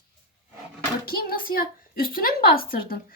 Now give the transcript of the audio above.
Bakayım nasıl ya? Üstüne mi bastırdın?